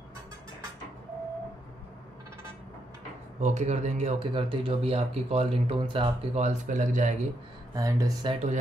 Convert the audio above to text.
Okay कर देंगे। Okay करते ही जो भी आपकी कॉल रिंगटोन से आपके कॉल्स पे लग जाएगी एंड सेट हो जाएगी।